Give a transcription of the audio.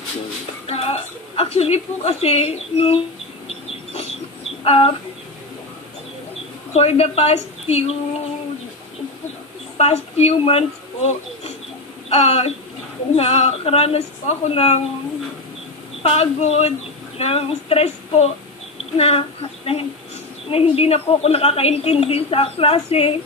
Actually po kasi, nung for the past few months po, nakaranas po ako ng pagod, ng stress po, na hindi na po ako nakakaintindi sa klase.